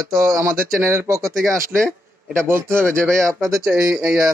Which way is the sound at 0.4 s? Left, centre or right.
Right.